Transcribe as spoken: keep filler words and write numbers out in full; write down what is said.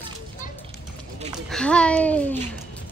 हाय।